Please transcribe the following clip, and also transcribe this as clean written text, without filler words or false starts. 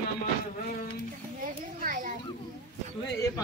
नमः। तुम्हें ये।